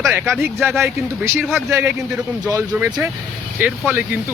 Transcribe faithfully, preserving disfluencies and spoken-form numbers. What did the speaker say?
একাধিক জায়গায় কিন্তু বেশিরভাগ জায়গায় কিন্তু এরকম জল জমেছে। এর ফলে কিন্তু।